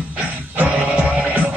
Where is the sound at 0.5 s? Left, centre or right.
Right.